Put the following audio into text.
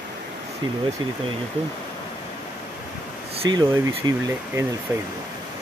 Siloé City TV en YouTube. Siloé Visible en el Facebook.